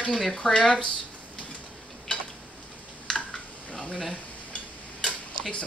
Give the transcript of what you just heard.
Their crabs. I'm gonna take some.